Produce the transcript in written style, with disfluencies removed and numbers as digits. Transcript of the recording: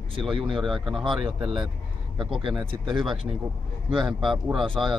Silloin junioriaikana harjoitelleet ja kokeneet sitten hyväksi niin kuin myöhempää uraansa.